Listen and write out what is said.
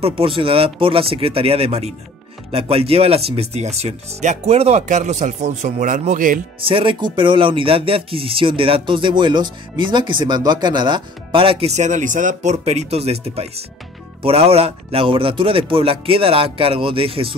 Proporcionada por la Secretaría de Marina, la cual lleva las investigaciones. De acuerdo a Carlos Alfonso Morán Moguel, se recuperó la unidad de adquisición de datos de vuelos, misma que se mandó a Canadá para que sea analizada por peritos de este país. Por ahora, la gobernatura de Puebla quedará a cargo de Jesús.